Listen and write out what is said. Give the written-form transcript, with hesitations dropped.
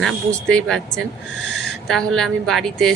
না, বুঝতেই পারছেন। তাহলে আমি বাড়িতে।